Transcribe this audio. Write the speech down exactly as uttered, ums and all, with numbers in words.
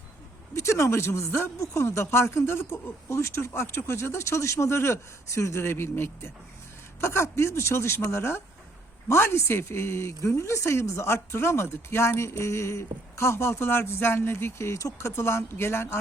Bütün amacımız da bu konuda farkındalık oluşturup Akçakoca'da çalışmaları sürdürebilmekti. Fakat biz bu çalışmalara maalesef e, gönüllü sayımızı arttıramadık. Yani e, kahvaltılar düzenledik, e, çok katılan gelen.